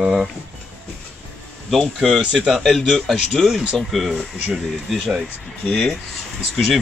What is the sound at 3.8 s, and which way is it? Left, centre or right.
Speech, centre.